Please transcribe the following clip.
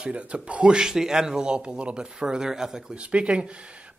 To push the envelope a little bit further, ethically speaking.